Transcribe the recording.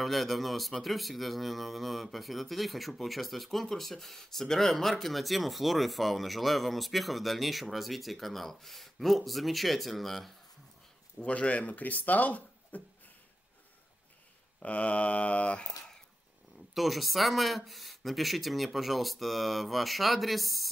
Поздравляю, давно вас смотрю, всегда знаю много нового по филателии, хочу поучаствовать в конкурсе. Собираю марки на тему флоры и фауны. Желаю вам успехов в дальнейшем развитии канала. Ну, замечательно, уважаемый Кристалл. То же самое. Напишите мне, пожалуйста, ваш адрес.